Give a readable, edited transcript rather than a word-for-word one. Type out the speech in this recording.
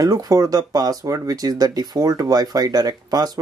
And look for the password, which is the default Wi-Fi Direct password.